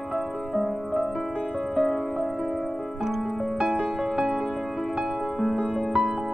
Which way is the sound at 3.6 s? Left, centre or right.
Centre.